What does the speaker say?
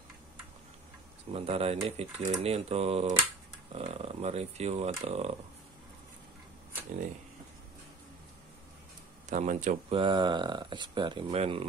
Sementara ini video ini untuk mereview atau ini kita mencoba eksperimen.